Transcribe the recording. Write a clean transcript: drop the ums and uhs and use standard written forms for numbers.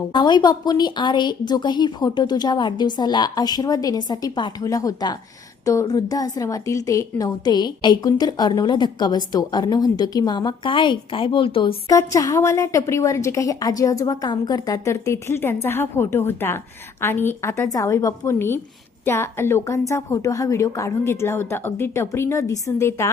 जावई बापूंनी आरे जो काही फोटो तुझ्या वाढदिवसाला आशीर्वाद देण्यासाठी पाठवला होता तो वृद्ध आश्रमातील ते नव्हते. ऐकून तर अर्णवला धक्का बसतो. अर्णव म्हणतो की मामा, काय काय बोलतोस? का चहावाल्या टपरीवर जे काही आजी आजोबा काम करतात तर तेथील त्यांचा हा फोटो होता आणि आता जावई बापूंनी त्या लोकांचा फोटो हा व्हिडिओ काढून घेतला होता, अगदी टपरी न दिसून देता.